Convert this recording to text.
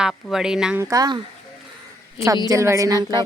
కాపు పడినాక సబ్జలు పడినాక.